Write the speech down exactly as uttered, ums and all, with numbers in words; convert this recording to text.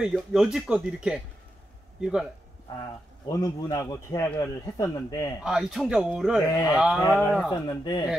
여, 여지껏 이렇게 이걸 아, 어느 분하고 계약을 했었는데. 아, 이 청자 오를 네, 아. 계약을 했었는데. 네.